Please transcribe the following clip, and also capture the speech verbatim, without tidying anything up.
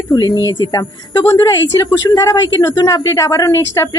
তুলে নিয়ে যেতাম। তো বন্ধুরা, এই ছিল কুসুম ধারাবাহিকের নতুন আপডেট। আবারও নেক্সট আপডেট।